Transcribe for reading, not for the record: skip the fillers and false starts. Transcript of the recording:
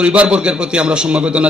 পরিবারবর্গের প্রতি আমরা সমবেদনা।